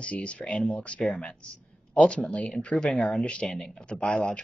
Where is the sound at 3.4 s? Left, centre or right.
Centre.